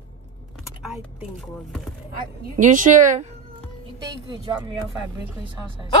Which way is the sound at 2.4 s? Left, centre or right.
Right.